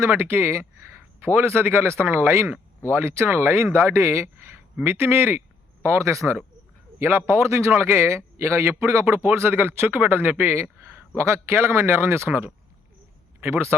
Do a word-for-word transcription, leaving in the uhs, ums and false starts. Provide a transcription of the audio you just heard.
మటుకి పోలీస్ అధికారులు ఇస్తున్న లైన్, వాళ్ళు ఇచ్చిన లైన్ దాటి మితిమీరి పవర్ తీస్తున్నారు. ఇలా పవర్ తీయించిన వాళ్ళకి ఇక ఎప్పటికప్పుడు పోలీస్ అధికారులు చెక్కు పెట్టాలని చెప్పి ఒక కీలకమైన నిర్ణయం తీసుకున్నారు. ఇప్పుడు.